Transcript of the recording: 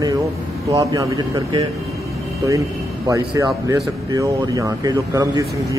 हो तो आप यहाँ विजिट करके तो इन भाई से आप ले सकते हो। और यहाँ के जो करमजीत सिंह जी